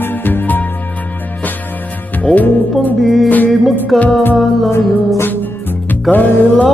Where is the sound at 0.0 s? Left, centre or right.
Left.